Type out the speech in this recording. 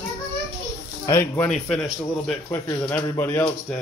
I think Gwenny finished a little bit quicker than everybody else did.